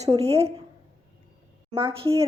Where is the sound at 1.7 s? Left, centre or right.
Centre.